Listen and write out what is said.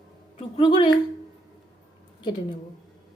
টুকরো করে কেটে নেব।